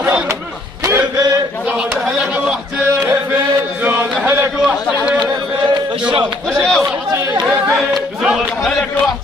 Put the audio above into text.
كيفي زود أهلك واحكي، كيفي زود أهلك واحكي، كيفي زود أهلك واحكي.